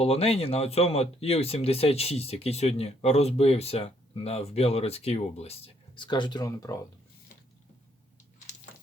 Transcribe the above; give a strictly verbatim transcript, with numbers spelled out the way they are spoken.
Полонені на оцьому Іл сімдесят шість, який сьогодні розбився на, в Білгородській області. Скажуть ровно правду.